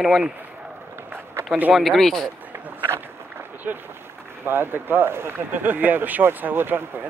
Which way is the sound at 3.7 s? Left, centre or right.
Right.